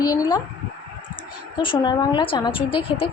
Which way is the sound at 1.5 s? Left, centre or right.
Centre.